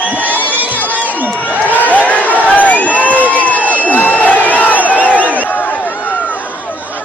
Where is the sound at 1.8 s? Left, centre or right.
Left.